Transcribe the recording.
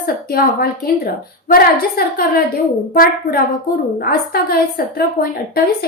सत्य अहवाल केंद्र व राज्य सरकारला देऊन पाठपुरावा करून आजतागायत 17.28.